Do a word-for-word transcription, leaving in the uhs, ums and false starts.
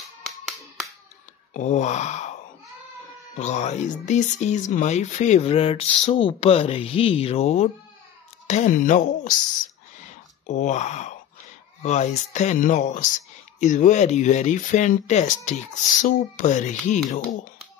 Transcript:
Wow. Guys, this is my favorite superhero, Thanos. Wow. Guys, Thanos is very very fantastic superhero.